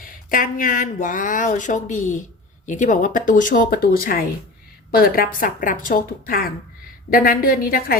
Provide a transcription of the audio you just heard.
การงานว้าวโชคดี อย่างที่บอกว่าประตูโชคประตูชัย เปิดรับทรัพย์รับโชคทุกทาง ดังนั้นเดือนนี้ถ้าใคร